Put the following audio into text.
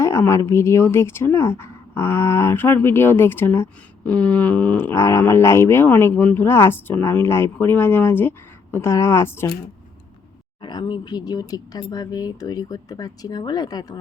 আমার ভিডিও দেখছো না, আর শর্ট ভিডিও দেখছো না, আর আমার লাইভেও অনেক বন্ধুরা আসছো না। আমি লাইভ করি মাঝে মাঝে, তো তারাও আসছো না। আর আমি ভিডিও ঠিকঠাকভাবে তৈরি করতে পারছি না বলে তাই।